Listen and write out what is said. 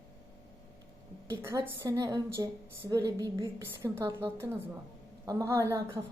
Birkaç sene önce siz böyle bir büyük bir sıkıntı atlattınız mı? Ama hala.